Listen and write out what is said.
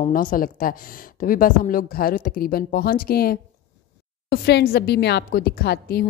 सा लगता है। तो अभी बस हम लोग घर तकरीबन पहुंच गए हैं। तो फ्रेंड्स अभी मैं आपको दिखाती हूँ।